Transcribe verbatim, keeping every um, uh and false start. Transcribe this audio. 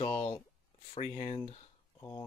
Style freehand on.